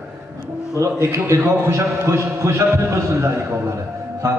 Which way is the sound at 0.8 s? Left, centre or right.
Right.